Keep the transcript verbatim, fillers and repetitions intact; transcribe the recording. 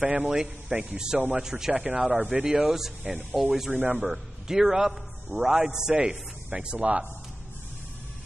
Family, thank you so much for checking out our videos, and always remember, gear up, ride safe. Thanks a lot.